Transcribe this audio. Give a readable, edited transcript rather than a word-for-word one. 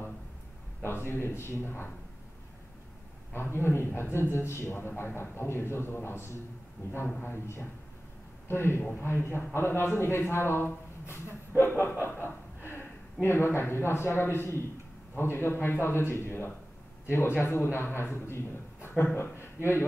老师有点心寒啊，因为你很认真写完了白板，同学就说老师你让开一下，对，我拍一下，好了，老师你可以擦喽。你有没有感觉到下个戏，同学就拍照就解决了？结果下次问他，他还是不记得，因为有。